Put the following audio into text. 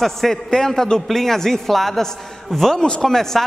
70 duplinhas infladas. Vamos começar.